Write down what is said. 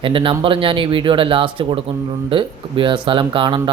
എന്റെ നമ്പർ ഞാൻ ഈ വീഡിയോയുടെ ലാസ്റ്റ് കൊടുക്കുന്നുണ്ട്. സ്ഥലം കാണേണ്ട.